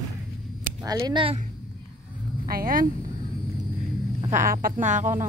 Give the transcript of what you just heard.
Bali na. Ayan. Nakaapat na ako ng